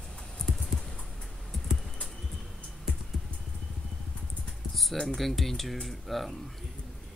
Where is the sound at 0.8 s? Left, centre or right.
Centre.